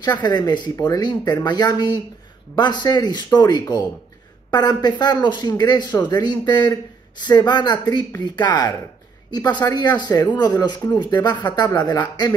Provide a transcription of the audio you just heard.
Fichaje de Messi por el Inter Miami va a ser histórico. Para empezar, los ingresos del Inter se van a triplicar y pasaría a ser uno de los clubes de baja tabla de la